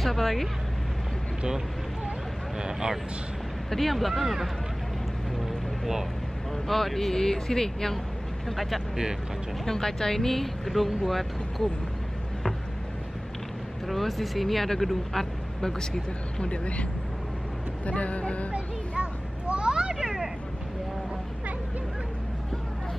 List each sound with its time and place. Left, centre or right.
0.0 s speech: centre
3.7 s speech: centre
5.4 s vehicle: centre
6.5 s speech: centre
8.5 s speech: centre
9.7 s speech: centre
13.8 s speech: centre
16.3 s speech: left
17.8 s speech: left
18.5 s a sound: right
20.0 s a sound: centre